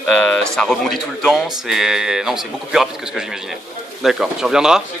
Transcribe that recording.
Ça rebondit tout le temps, c'est beaucoup plus rapide que ce que j'imaginais. D'accord, tu reviendras?